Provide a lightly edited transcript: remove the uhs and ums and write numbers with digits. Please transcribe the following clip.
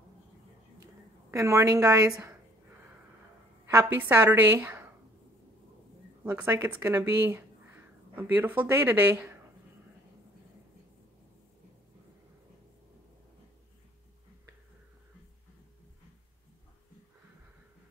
Good morning, guys. Happy Saturday. Looks like it's gonna be a beautiful day today.